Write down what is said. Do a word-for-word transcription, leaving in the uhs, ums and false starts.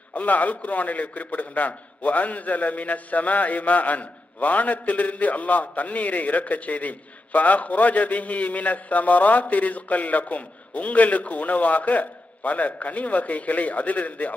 அல்லாஹ் அல் குர்ஆனிலே குறிப்பிடுகின்றான், வஅன்ஸல மினஸ் ஸமாஇ மாஅன், வானத்திலிருந்து அல்லாஹ் தண்ணீரை இறக்கச் செய்து, ஃபஅக்ரஜ பிஹி மினஸ் ஸமராத்தி ரிஸ்கன் லக்கும், உங்களுக்கு உணவாக பல கனி வகைகளை அதிலிருந்து.